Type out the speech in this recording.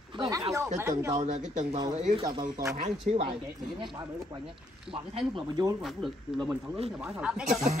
Cái chân tôi nè, cái chân tôi nó yếu cho tôi háng xíu bài. Mình cái thét bỏ bởi bất quay nhé. Bỏ cái thấy lúc nào mình vô lúc nào cũng được, là mình phản ứng thì bỏ thôi.